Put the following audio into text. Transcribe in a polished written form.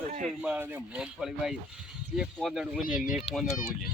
મારે મગફળી વાઈ, એક પોદળ ઓલે ને એક પોદળ ઓલે.